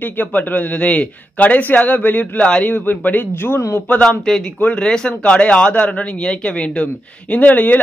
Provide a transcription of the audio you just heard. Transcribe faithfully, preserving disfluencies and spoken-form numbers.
நீட்டிக்கப்பட்டுள்ளது. கடைசியாக வெளியிட்டுள்ள அறிவிப்பின்படி ஜூன் முப்பதாம் தேதிக்குள் ரேஷன் கார்டை ஆதாருடன் இணைக்க வேண்டும். இந்த நிலையில்.